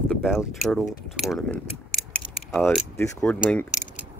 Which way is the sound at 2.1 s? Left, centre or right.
Centre.